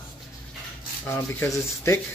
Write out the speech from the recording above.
Because it's thick.